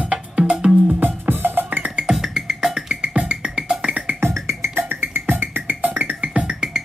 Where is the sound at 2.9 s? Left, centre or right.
Right.